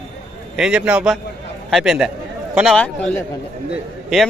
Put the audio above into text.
ఏం చెప్పినావు అబ్బా? అయిపోయిందా? కొన్నావా? ఏం?